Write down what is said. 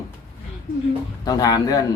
ต้องถามเดือน